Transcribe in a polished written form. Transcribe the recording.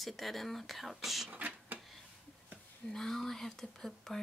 Sit that in the couch. Now I have to put Barbie.